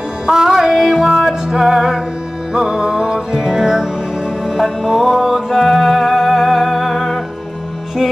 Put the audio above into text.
I watched her move here and move there. She